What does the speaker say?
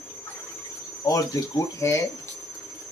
All the good hair.